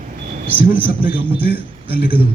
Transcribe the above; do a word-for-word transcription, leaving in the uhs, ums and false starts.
Civil సప్లైకి అమ్మితే దాని లెక్క.